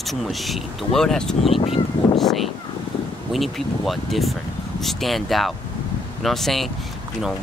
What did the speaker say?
Too much sheep. The world has too many people who are the same. We need people who are different, who stand out. You know what I'm saying? You know,